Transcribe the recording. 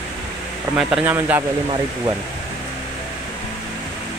Per meternya mencapai 5 ribuan.